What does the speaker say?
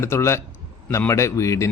അടുത്തുള്ള നമ്മുടെ വീടിന്റെ.